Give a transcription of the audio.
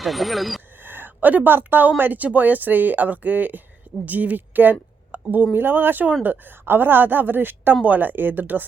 ഒരു ഭർത്താവ് മരിച്ചു പോയ സ്ത്രീ, അവർക്ക് ജീവിക്കാൻ ഭൂമിയിൽ അവകാശമുണ്ട്. അവർ അത് അവരുടെ ഇഷ്ടം പോലെ ഏത് ഡ്രസ്സ്.